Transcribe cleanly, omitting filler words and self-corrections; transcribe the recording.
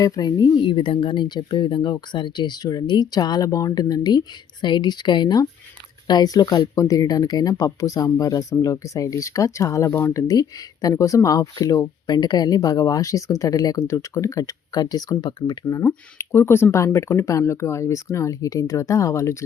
ఫ్రైని ఈ విధంగా నేను చెప్పే విధంగా ఒకసారి చేసి చూడండి, చాలా బాగుంటుందండి. సైడ్ డిష్గా అయినా రైస్లో కలుపుకొని తినడానికైనా పప్పు సాంబార్ రసంలోకి సైడ్ డిష్గా చాలా బాగుంటుంది. దానికోసం హాఫ్ కిలో బెండకాయల్ని బాగా వాష్ చేసుకుని తడి లేకుండా తుడుచుకొని కట్ చేసుకొని పక్కన పెట్టుకున్నాను. కూర కోసం పాన్ పెట్టుకొని పాన్లోకి ఆయిల్ వేసుకుని ఆయిల్ హీట్ అయిన తర్వాత ఆవాలు,